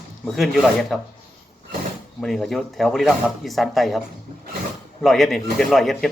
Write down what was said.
เมื่อคืนอยู่ร้อยเอ็ดครับ มื้อนี้ก็อยู่แถวบุรีรัมย์ครับอีสานใต้ครับ ร้อยเอ็ดนี่สิเป็นร้อยเอ็ดเพชร